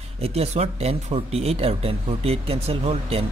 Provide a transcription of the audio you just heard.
এতিয়া চোৱা, টেন 48 আৰু টেন 48 কেঞ্চেল হ'ল, টেন।